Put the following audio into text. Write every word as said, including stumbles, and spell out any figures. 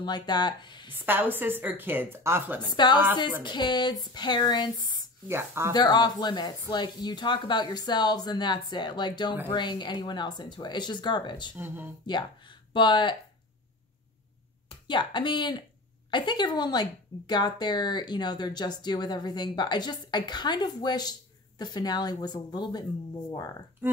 Like that. Spouses or kids, off limits. Spouses, off limits. Kids, parents. Yeah, off limits. they're Off limits. Like, you talk about yourselves and that's it. Like, don't Right. bring anyone else into it. It's just garbage. Mm-hmm. Yeah. But yeah, I mean, I think everyone like got their, you know, their just due with everything, but I just, I kind of wish the finale was a little bit more.